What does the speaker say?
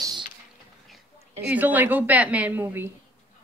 Is the Lego Batman movie.